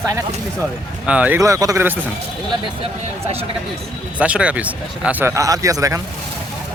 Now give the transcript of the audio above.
China three piece হবে। এগুলো কত করে বেচতেছেন? এগুলো বেশি আপনি 400 টাকা পিস। 400 টাকা পিস। আচ্ছা, আর কি আছে দেখান।